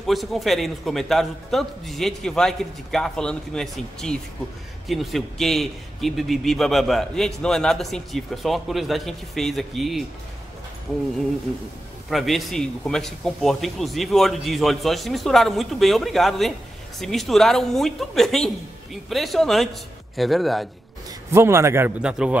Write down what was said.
Depois você confere aí nos comentários o tanto de gente que vai criticar falando que não é científico, que não sei o que, que bibibi, bababá. Gente, não é nada científico, é só uma curiosidade que a gente fez aqui pra ver como é que se comporta. Inclusive o óleo diesel e o óleo de soja se misturaram muito bem, obrigado, né? Se misturaram muito bem, impressionante. É verdade. Vamos lá na Trovoada.